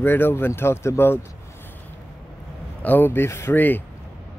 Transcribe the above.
Rid of and talked about. I will be free.